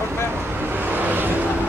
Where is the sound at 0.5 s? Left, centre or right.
Right.